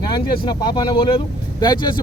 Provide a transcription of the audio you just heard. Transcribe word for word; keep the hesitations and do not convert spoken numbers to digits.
న్యాయం చేసిన పాపాన పోలేదు. దయచేసి.